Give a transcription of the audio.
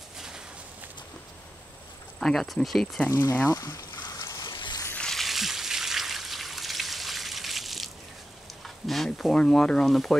I got some sheets hanging out. Now we're pouring water on the